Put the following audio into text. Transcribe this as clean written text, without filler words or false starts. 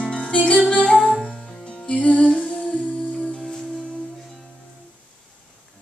Think about you.